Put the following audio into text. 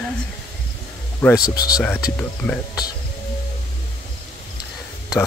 riseupsociety.net.